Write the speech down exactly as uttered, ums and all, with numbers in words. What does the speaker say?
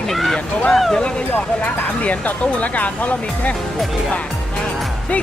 หนึ่งเหรียญเพราะว่าเดี๋ยวเราจะหยอดคนละสามเหรียญต่อตู้ละกันเพราะเรามีแค่หกสิบบาท นี่